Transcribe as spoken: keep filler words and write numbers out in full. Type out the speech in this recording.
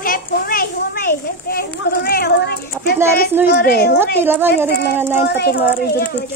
Hip, hooray, hooray, hip, hip, hooray, hooray. Apit na alas nuwebe. What laman nga rin mga nine pa tumari dyan.